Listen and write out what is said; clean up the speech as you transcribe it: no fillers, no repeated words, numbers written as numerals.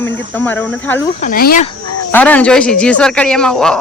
મેં કીધું તમારે નથી હાલવું. અને અહીંયા હરણ જોઈશે જી સરકારીયામાં.